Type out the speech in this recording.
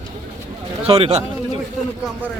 Sorry കേട്ടാ.